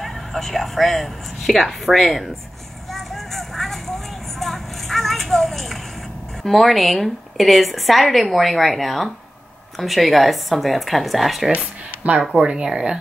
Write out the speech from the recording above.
Oh, she got friends. She got friends. Yeah, there's a lot of bowling stuff. I like bowling. Morning. It is Saturday morning right now. I'm gonna show you guys something that's kind of disastrous. My recording area.